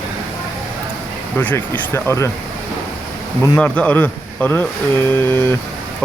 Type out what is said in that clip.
Böcek işte arı. Bunlar da arı. Arı.